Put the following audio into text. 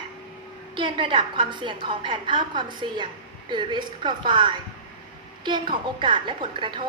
เกณฑ์ระดับความเสี่ยงของแผนภาพความเสี่ยง หรือ Risk Profile เกณฑ์ของโอกาสและผลกระทบ